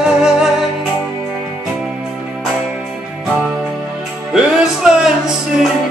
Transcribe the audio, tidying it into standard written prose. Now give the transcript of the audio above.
Hüzlensin.